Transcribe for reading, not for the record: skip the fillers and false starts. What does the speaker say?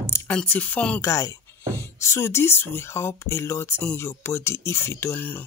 Antifungi. So this will help a lot in your body if you don't know.